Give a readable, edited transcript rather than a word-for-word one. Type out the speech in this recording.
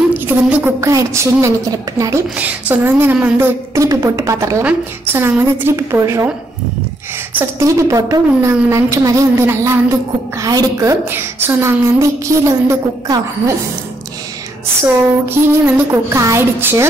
இது வந்து குக் ஆகிடுச்சுன்னு நினைக்கிறேன் பின்னாடி. ஸோ அதை வந்து நம்ம வந்து திருப்பி போட்டு பார்த்துடலாம். ஸோ நாங்கள் வந்து திருப்பி போடுறோம். ஸோ திருப்பி போட்டோம். நாங்கள் நினச்ச மாதிரி வந்து நல்லா வந்து குக் ஆகிடுக்கு. ஸோ நாங்கள் வந்து கீழே வந்து குக் ஆகணும். ஸோ கீழே வந்து குக் ஆகிடுச்சு.